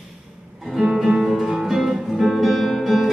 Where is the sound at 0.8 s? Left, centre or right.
Centre.